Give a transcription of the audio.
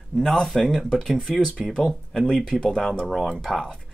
Nothing but confuse people and lead people down the wrong path.